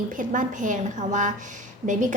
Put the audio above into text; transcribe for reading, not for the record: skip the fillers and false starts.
เพชรบ้านแพงนะคะว่าได้มี